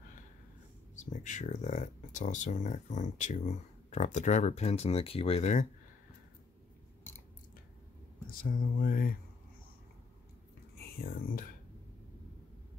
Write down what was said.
Let's make sure that it's also not going to drop the driver pins in the keyway there. This out of the way. And